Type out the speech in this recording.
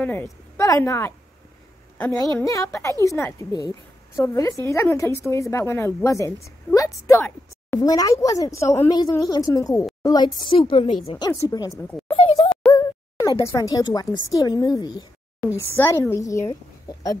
On earth. But I'm not. I mean, I am now, but I used not to be. So for this series, I'm going to tell you stories about when I wasn't. Let's start! When I wasn't so amazingly handsome and cool. Like, super amazing and super handsome and cool. My best friend Tails were watching a scary movie. We suddenly hear a